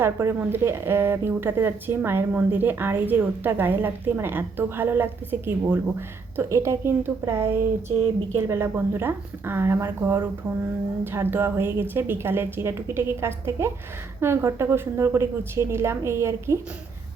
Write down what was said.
তারপরে মন্দিরে আমি উঠাতে যাচ্ছি মায়ের মন্দিরে। আর এই যে রোদটা গায়ে লাগতে মানে এত ভালো লাগতেছে কি বলবো। তো এটা কিন্তু প্রায় যে বিকেলবেলা বন্ধুরা, আর আমার ঘর উঠোন ঝাড় দেওয়া হয়ে গেছে। বিকালের যেটা টুকিটাকি কাজ থেকে ঘরটাকেও সুন্দর করে গুছিয়ে নিলাম এই আর কি।